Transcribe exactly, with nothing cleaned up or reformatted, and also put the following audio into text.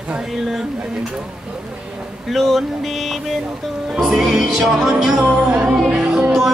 Luôn đi bên tôi gì cho nhau. Tôi.